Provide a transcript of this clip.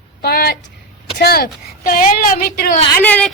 5, 6. તો હેલો મિત્રો, આને.